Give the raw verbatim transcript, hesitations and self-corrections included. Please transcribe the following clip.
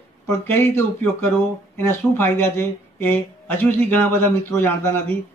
પણ કઈ રીતે ઉપયોગ કરવો, એના શું ફાયદા છે એ હજુ સુધી ઘણા બધા મિત્રો જાણતા નથી.